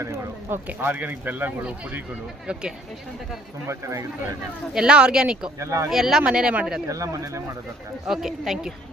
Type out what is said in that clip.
Organic ಬೆಲ್ಲಗಳು, ಪುಡಿಗಳು. ತುಂಬಾ ಚೆನ್ನಾಗಿರ್ತದೆ. ಎಲ್ಲ ಆರ್ಗ್ಯಾನಿಕ್, ಎಲ್ಲ ಮನೇಲೇ ಮಾಡಿರೋದು. ಎಲ್ಲ ಮನೇಲೆ ಮಾಡೋದಕ್ಕ. Okay, thank you.